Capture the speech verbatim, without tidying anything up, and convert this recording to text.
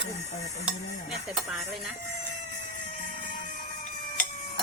เปิดตรงนี้แล้วเหรอ แม่ใส่ปากเลยนะ